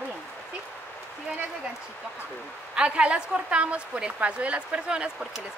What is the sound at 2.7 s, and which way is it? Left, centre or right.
Speech, centre.